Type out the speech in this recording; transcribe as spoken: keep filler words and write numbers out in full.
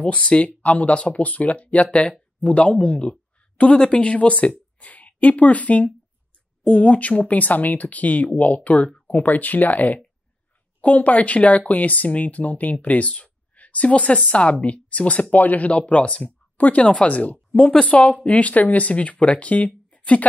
Você a mudar sua postura e até mudar o mundo. Tudo depende de você. E por fim, o último pensamento que o autor compartilha é: compartilhar conhecimento não tem preço. Se você sabe, se você pode ajudar o próximo, por que não fazê-lo? Bom, pessoal, a gente termina esse vídeo por aqui. Fica